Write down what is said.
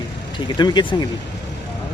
ठीक आहे. तुम्ही किती सांगितली?